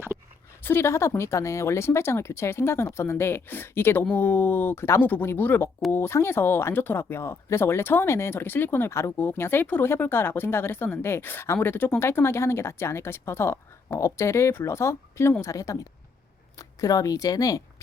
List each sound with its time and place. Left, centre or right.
0.6 s a woman's voice: left